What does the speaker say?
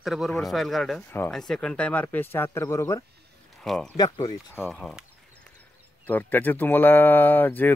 बरोबर soil guard आणि second time RPS 76 बरोबर बॅक्टोरिच. हा हा तर त्याचे तुम्हाला जे